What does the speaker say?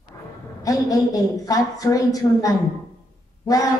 8885329. Well.